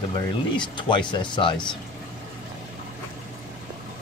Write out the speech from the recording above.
The very least twice that size.